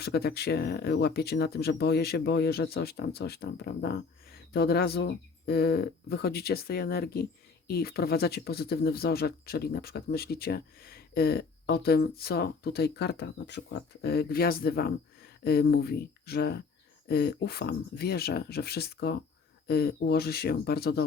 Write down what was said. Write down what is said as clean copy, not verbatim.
Przykład jak się łapiecie na tym, że boję się, boję, że coś tam, coś tam, prawda? To od razu wychodzicie z tej energii i wprowadzacie pozytywny wzorzec, czyli na przykład myślicie o tym, co tutaj karta na przykład gwiazdy wam mówi, że ufam, wierzę, że wszystko ułoży się bardzo dobrze.